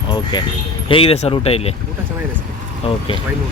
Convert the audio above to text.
Okay, ಹೇಗಿದೆ sir ಊಟ ಇಲ್ಲಿ? ಊಟ ಚೆನ್ನಾಗಿದೆ sir. Okay. Wine.